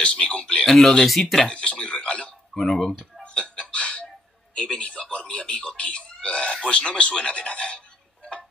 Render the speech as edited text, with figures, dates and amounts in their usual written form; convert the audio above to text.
Es mi cumpleaños. En lo de Citra. ¿Es mi regalo? Bueno, vamos. He venido a por mi amigo Keith. Pues no me suena de nada.